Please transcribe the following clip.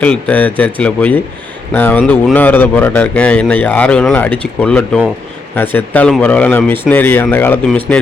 சர்ச்சில் போய் நான் வந்து உண்ணாவிரத போராட்டம் இருக்கேன், என்னை யார் வேணாலும் அடித்து கொல்லட்டும், நான் செத்தாலும் பரவாயில்ல, நான் மிஷினரி, அந்த காலத்து மிஷினரி.